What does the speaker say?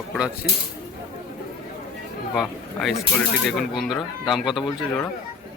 করাচ্ছি। বাহ, আইস কোয়ালিটি দেখুন বন্ধুরা। দাম কত বলছে জোড়া?